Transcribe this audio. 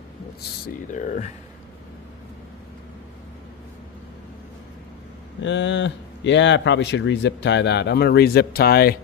Let's see there. Yeah, I probably should re-zip tie that. I'm gonna re-zip tie.